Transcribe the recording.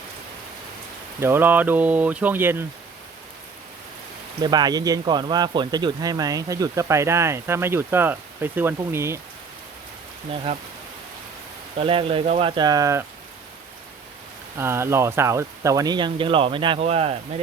เดี๋ยวรอดูช่วงเย็น บ่ายๆเย็นๆก่อนว่าฝนจะหยุดให้ไหม ถ้าหยุดก็ไปได้ ถ้าไม่หยุดก็ไปซื้อวันพรุ่งนี้ นะครับ ตอนแรกเลยก็ว่าจะ หล่อเสาแต่วันนี้ยังหล่อไม่ได้เพราะว่าไม่ได้